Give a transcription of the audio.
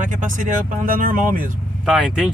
Que é parceria pra andar normal mesmo. Tá, entendi.